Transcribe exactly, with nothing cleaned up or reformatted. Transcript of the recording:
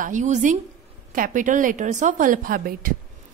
Using capital letters of alphabet.